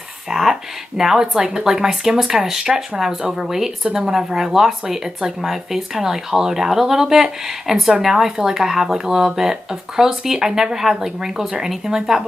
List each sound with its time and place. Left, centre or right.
0.3 s speech: centre